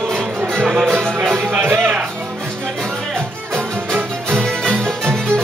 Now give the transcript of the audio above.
Άμα βρεις καλή παρέα.